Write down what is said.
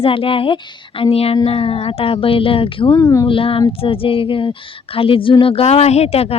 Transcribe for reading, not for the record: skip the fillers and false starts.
झाले आहे. आणि यांना आता बैल घेऊन मुलं आमचं जे खाली जुनं गाव आहे त्या.